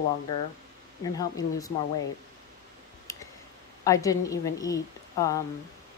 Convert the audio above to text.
Longer and help me lose more weight. I didn't even eat.